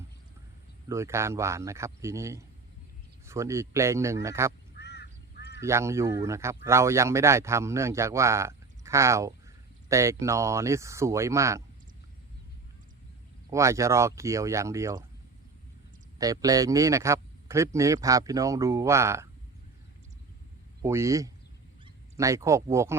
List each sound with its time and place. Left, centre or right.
0.9 s a man's voice: centre
4.7 s crow: left
5.5 s a man's voice: centre
13.5 s a man's voice: centre
16.1 s a man's voice: centre
20.8 s a man's voice: centre